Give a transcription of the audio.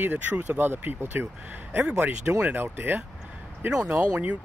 The truth of other people too. Everybody's doing it out there. You don't know when you.